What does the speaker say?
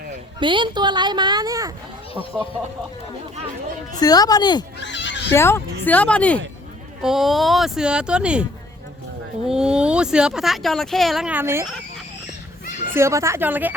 มีนตัวอะไรมาเนี่ย เสือป่ะนี่ เดี๋ยว เสือป่ะนี่ โอ้เสือตัวนี่ โอ้เสือปะทะจระเข้แล้วงานนี้ เสือปะทะจระเข้